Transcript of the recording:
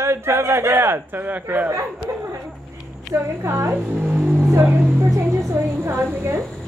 Turn back around. Turn back around. Sort your cards. Pretend you're sorting cards again.